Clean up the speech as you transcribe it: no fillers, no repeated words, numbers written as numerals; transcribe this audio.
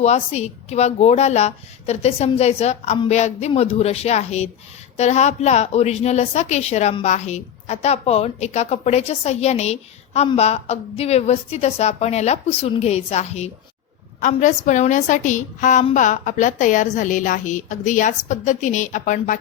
सुवासिक किंवा गोड आला तर ते समजायचं आंबे अगदी मधुर असे आहेत. तर हा आपला ओरिजिनल असा केशर आंबा आहे. आता आपण एका कपड्याच्या साह्याने आंबा अगदी व्यवस्थित असा आपण याला पुसून घ्यायचा आहे. आमरस बनवण्यासाठी हा आंबा आपला तयार झालेला आहे. अगदी याच पद्धतीने आपण.